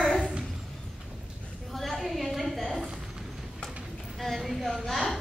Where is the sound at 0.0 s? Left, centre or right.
Centre.